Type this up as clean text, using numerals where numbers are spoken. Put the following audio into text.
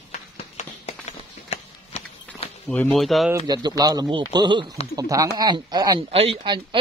មួយមួយទៅប្រយ័ត្នយប់ឡើងលមួពើកំថាងអញអញអីអញ។